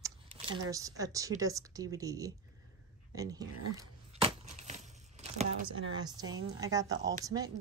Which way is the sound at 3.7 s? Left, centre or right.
Centre.